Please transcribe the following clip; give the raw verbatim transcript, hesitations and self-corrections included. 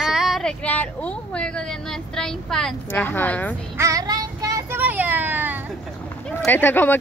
A recrear un juego de nuestra infancia. Ajá. Ay, sí. Arranca cebolla. Está como